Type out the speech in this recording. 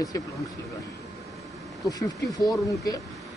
ऐसे प्लांट्स लगाए हैं। तो 54 उनके।